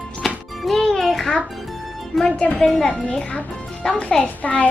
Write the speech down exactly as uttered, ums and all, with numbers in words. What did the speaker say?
นี่ไงครับ มันจะเป็นแบบนี้ครับ ต้องใส่ทราย